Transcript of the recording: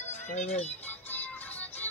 Bye bye.